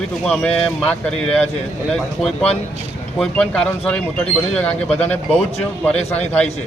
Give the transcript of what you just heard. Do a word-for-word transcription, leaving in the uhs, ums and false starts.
ટૂંકમાં અમે માગ કરી રહ્યા છે અને કોઈ પણ કોઈ પણ કારણસર એ મૂતરડી બની જાય, કારણ કે બધાને બહુ જ પરેશાની થાય છે.